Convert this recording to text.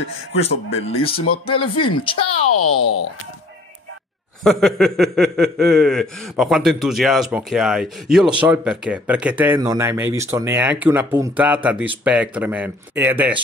Questo bellissimo telefilm. Ciao! Ma quanto entusiasmo che hai! Io lo so il perché, perché te non hai mai visto neanche una puntata di Spectreman. E adesso